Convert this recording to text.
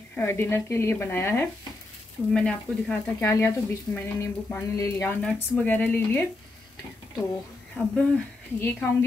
Dinner के लिए बनाया है। तो मैंने आपको दिखाया था क्या लिया, तो बीच में मैंने नींबू पानी ले लिया, नट्स वगैरह ले लिए। तो अब ये खाऊंगी।